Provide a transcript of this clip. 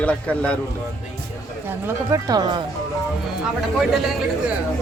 എല്ലാവരും ഉണ്ട്. ഞങ്ങളൊക്കെ പെട്ടോളോ. അവിടെ പോയിട്ടല്ലേ നിങ്ങൾ എടുക്കുക?